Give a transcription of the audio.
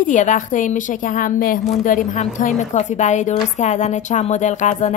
یه وقتایی می‌شه که هم مهمون داریم هم time کافی برای درست کردن چند مدل غذا.